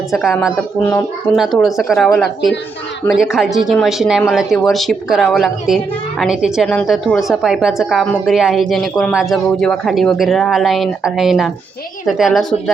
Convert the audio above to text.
काम आता पुन्हा पुन्हा थोडंसं करावं लागते. म्हणजे खालची जी मशीन आहे मला ते वर शिफ्ट करावं लागते आणि त्याच्यानंतर थोडंसं पाईपाचं काम वगैरे आहे, जेणेकरून माझा भाऊ जेव्हा खाली वगैरे राहायला येणार तर त्यालासुद्धा.